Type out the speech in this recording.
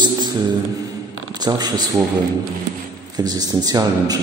Jest zawsze słowem egzystencjalnym.